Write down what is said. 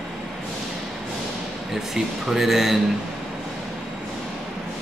If you put it in.